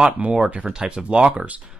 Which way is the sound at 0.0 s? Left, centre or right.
Right.